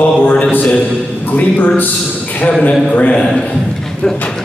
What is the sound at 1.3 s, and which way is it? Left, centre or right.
Speech, left.